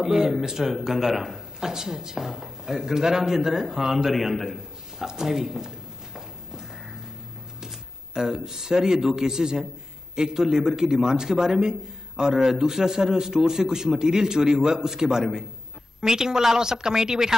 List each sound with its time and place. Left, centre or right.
0.0 s speech: centre
4.1 s a sound: centre
7.6 s a man's voice: right